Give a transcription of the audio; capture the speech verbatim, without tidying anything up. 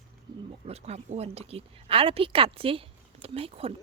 บอกลดความอ้วนจะกินอ่ะแล้วพี่กัดสิจะไม่ให้คน